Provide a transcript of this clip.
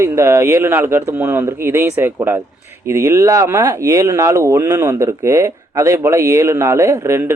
இந்த 7 4க்கு அடுத்து 3 வந்திருக்கு, இதையும் சேர்க்கக்கூடாது. இது இல்லாமல் 7 4 1ன்னு வந்திருக்கு. அதே போல் 7 4 2.